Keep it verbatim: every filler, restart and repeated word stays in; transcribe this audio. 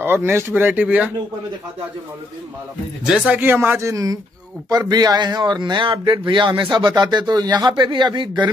और next variety भैया अपने ऊपर में दिखाते हैं आज माल माल। जैसा कि हम आज ऊपर भी आए हैं और नया अपडेट भैया हमेशा बताते हैं, तो यहाँ पे भी अभी गर्मी।